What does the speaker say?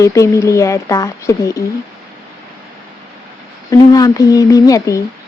ပေးမိလျက်သာဖြစ်နေ၏။မနူဟာဘုရင်မင်းမြတ်သည်။